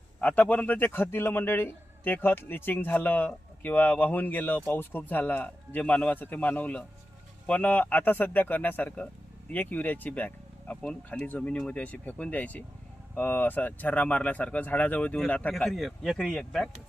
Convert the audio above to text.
आतापर्यंत जे खत दिलं मंडळी, ते खत लिचिंग झालं किंवा वाहून गेलं, पाऊस खूप झाला, जे मानवाचं ते मानवलं. पण आता सध्या करण्यासारखं एक युरियाची बॅग आपण खाली जमिनीमध्ये अशी फेकून द्यायची, असा छर्रा मारल्यासारखं झाडाजवळ देऊन आता एकरी एक. एकरी एक बॅग.